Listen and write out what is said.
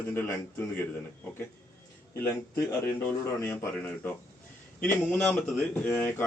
ഇതിന്റെ ലെങ്ത് എന്ന് കരുതുന്നത്. ഓക്കെ, ഈ ലെങ്ത് അറിയേണ്ടവരോടാണ് ഞാൻ പറയുന്നത് കേട്ടോ. ഇനി മൂന്നാമത്തത്.